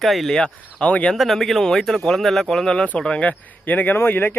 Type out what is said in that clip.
இல்லையா? அவங்க எந்த நம்பிக்கையில் உன் வயிற்றுல குழந்தை இல்லை குழந்தை இல்லைன்னு சொல்கிறாங்க. எனக்கு என்னமோ இலக்கியா.